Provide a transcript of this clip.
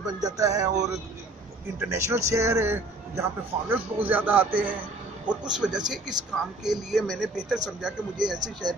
बन जाता है और इंटरनेशनल शहर है जहाँ पे फॉरेनर्स बहुत ज़्यादा आते हैं और उस वजह से इस काम के लिए मैंने बेहतर समझा कि मुझे ऐसे शहर।